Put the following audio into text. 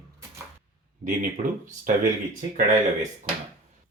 దీన్ని ఇప్పుడు స్టవ్ వెలిగించి కడాయిలో వేసుకుందాం.